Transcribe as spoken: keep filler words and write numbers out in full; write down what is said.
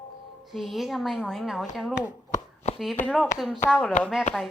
สีทำไมหงอยเหงาจังลูก สีเป็นโรคซึมเศร้าเหรอแม่ไป